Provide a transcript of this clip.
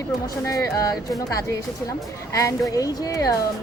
প্রমোশনের জন্য কাজে এসেছিলাম। অ্যান্ড এই যে